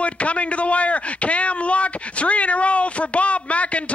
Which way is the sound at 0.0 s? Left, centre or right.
Left.